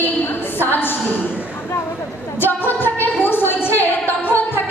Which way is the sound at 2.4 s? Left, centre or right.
Left.